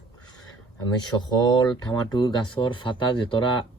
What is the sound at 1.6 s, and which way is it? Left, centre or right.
Speech, centre.